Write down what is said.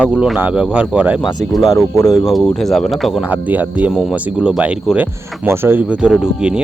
গুলো না ব্যবহার করায় মাছিগুলো আর উপরে ওইভাবে উঠে যাবে না। তখন হাত দিয়ে হাত দিয়ে মৌমাছিগুলো বাহির করে মশারির ভেতরে ঢুকিয়ে নিয়ে।